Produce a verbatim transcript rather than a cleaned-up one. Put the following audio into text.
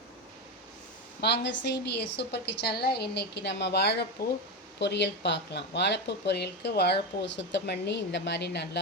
வாங்க CPA super கிச்சனில் இன்றைக்கி நம்ம வாழைப்பூ பொரியல் பார்க்கலாம். வாழைப்பூ பொரியலுக்கு வாழைப்பூ சுத்தம் பண்ணி இந்த மாதிரி நல்லா.